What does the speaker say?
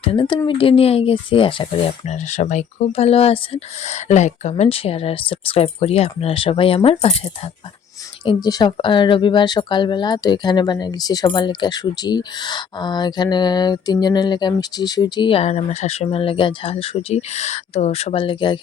একটা নতুন ভিডিও নিয়ে গেছি। আশা করি আপনারা সবাই খুব ভালো আছেন। Like, comment, share আর সাবস্ক্রাইব করিয়ে আপনারা সবাই আমার পাশে থাকবা। এই যে রবিবার সকালবেলা, তো এখানে বানাই দিছি সবার লেগে সুজি। এখানে তিনজনের লেগে মিষ্টি সুজি আর আমার শাশুড়িমার লেগে ঝাল সুজি। তো সবার লেগে।